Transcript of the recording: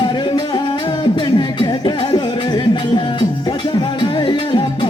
வருவா பெண்ணை கேட்டதொரு நல்ல பச்சை.